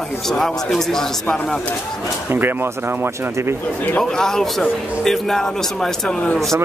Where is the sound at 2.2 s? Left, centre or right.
Right.